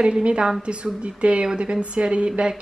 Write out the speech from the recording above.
Limitanti su di te o dei pensieri vecchi.